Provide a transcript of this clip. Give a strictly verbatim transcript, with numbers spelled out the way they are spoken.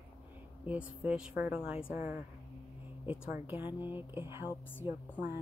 Is fish fertilizer. It's organic. It helps your plant.